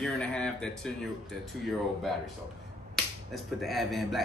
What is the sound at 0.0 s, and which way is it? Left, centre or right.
Speech, centre.